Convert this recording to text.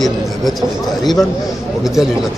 متر تقريبا، وبالتالي المكان.